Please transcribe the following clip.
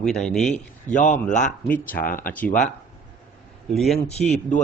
วินัยนี้ย่อมละมิจฉาอาชีวะ เลี้ยงชีพด้ว